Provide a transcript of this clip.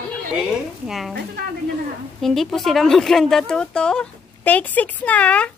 Yan. Hindi po sila maganda tuto. Take 6 na.